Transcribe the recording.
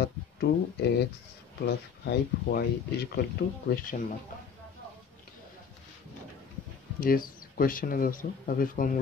2x plus 5y equal to question mark. ये question है दोस्तों। अब इसको हम।